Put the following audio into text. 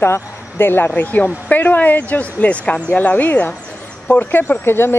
De la región, pero a ellos les cambia la vida. ¿Por qué? Porque ellos me